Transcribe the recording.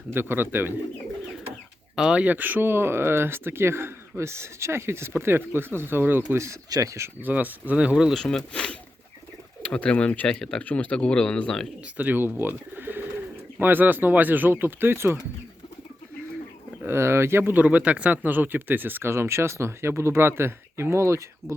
Декоративні. А якщо з таких ось чехів, ці спортивні, як колись нас говорили колись чехи, що за них говорили, що ми отримуємо чехи. Так, чомусь так говорили, не знаю, старі голубоводи. Маю зараз на увазі жовту птицю. Я буду робити акцент на жовтій птиці, скажу вам чесно. Я буду брати і молодь, буду.